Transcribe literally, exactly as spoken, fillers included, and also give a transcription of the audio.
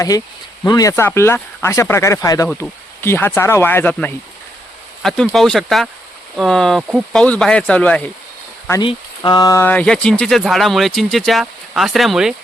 आहे. म्हणून याचा आपल्याला अशा प्रकारे फायदा होतो की हा चारा वाया जात नाही. आता तुम्ही पाहू शकता, अं, खूप पाऊस बाहेर चालू आहे आणि अं, ह्या चिंचेच्या झाडामुळे, चिंचेच्या आसऱ्यामुळे.